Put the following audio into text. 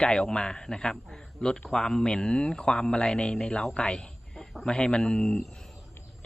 ไก่ออกมานะครับ ลดความเหม็นความอะไรในเล้าไก่ ไม่ให้มัน